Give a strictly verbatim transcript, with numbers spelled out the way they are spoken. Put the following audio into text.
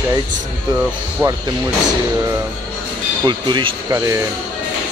Și aici sunt foarte mulți culturiști care